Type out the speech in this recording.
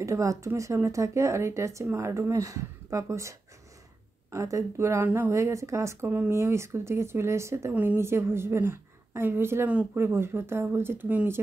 এটা বাথরুমের সামনে থাকে, আর এটা হচ্ছে মার রুমের পাপোশ। আর তা রান্না হয়ে গেছে, কাজকর্ম, মেয়েও স্কুল থেকে চলে এসেছে, তা উনি নিচে বসবে না। আমি ভেবেছিলাম আমি উপরে বসবো, তা বলছে তুমি নিচে।